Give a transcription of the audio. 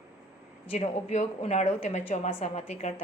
જેનો ઉપયોગ ઉનાળો તેમજ ચોમાસામાં તે કરતા.